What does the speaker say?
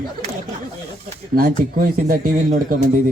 ನಾನು ಚಿಕ್ಕ ವಯಸ್ಸಿಂದ ಟಿವಿಲಿ ನೋಡ್ಕೊಂಡ್ ಬಂದಿದ್ದೀನಿ.